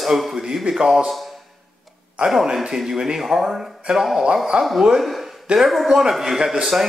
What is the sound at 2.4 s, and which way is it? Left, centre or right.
A man's voice, centre.